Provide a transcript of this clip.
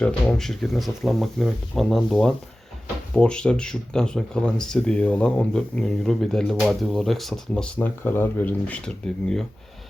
Anonim Şirketi'ne satılan makine ve ekipmandan doğan borçları düşürdükten sonra kalan hisse değeri olan 14 milyon euro bedelli vadeli olarak satılmasına karar verilmiştir deniliyor.